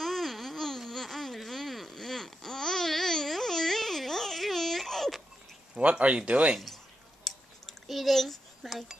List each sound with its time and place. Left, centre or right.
0.0 s a sound: centre
5.8 s speech: right
7.2 s dishes: centre